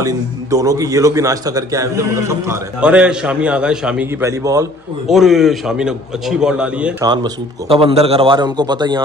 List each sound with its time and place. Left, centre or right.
0.0 s a man's voice: centre